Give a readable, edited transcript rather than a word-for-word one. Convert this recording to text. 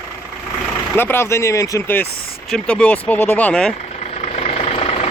Naprawdę nie wiem, czym to jest, czym to było spowodowane.